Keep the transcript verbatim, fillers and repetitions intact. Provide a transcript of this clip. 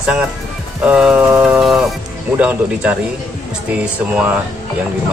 Sangat eh, mudah untuk dicari, mesti semua yang di rumah.